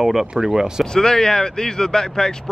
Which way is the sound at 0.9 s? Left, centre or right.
Centre.